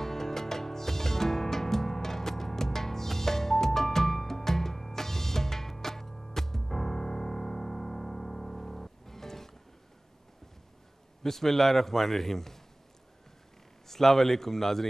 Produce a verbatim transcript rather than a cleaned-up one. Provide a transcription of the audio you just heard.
बिस्मिल्लाहिर्रहमानिर्रहीम। अस्सलाम वालेकुम नाज़रीन।